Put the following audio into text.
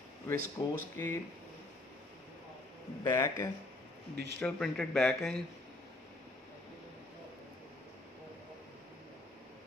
Viscous की back है, digital printed back है ये।